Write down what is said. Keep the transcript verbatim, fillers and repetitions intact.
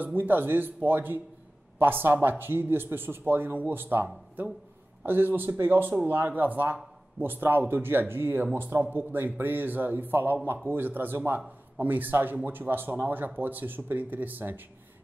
Muitas vezes pode passar batido e as pessoas podem não gostar. Então, às vezes você pegar o celular, gravar, mostrar o teu dia a dia, mostrar um pouco da empresa e falar alguma coisa, trazer uma, uma mensagem motivacional já pode ser super interessante.